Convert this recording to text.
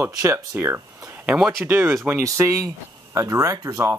Chips here. And what you do is when you see a director's off